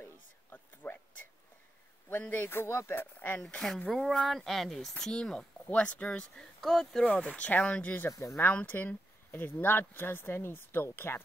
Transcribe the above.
A threat. When they go up and can Roron and his team of questers go through all the challenges of the mountain, it is not just any stole cat.